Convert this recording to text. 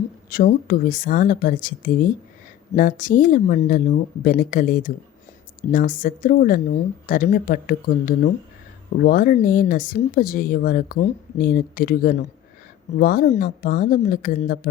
చోటు విశాలపరిచితివి, నా చీలమండలు బెనకలేదు. నా శత్రువులను తరిమి పట్టుకొందును, వారిని నశింపజేయు వరకు నేను తిరుగను. వారు నా పాదముల క్రింద.